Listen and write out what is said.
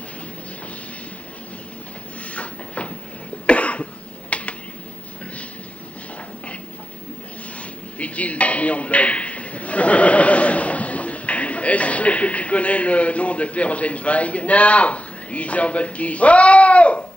Fit-il, clignant de l'œil. Est-ce que tu connais le nom de Claire Rosenzweig? Non. Isère Baptiste. Oh!